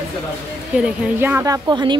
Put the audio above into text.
ये देखें यहाँ पे आपको हनी।